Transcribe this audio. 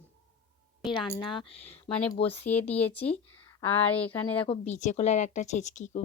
আমি রান্না মানে বসিয়ে দিয়েছি। আর এখানে দেখো বিচে খোলার একটা ছেঁচকি।